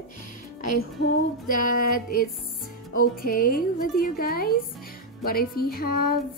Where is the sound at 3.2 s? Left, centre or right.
Left.